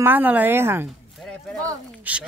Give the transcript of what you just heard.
Más no la dejan.